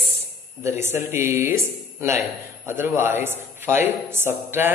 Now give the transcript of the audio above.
The result is 9. Otherwise, 5 subtract.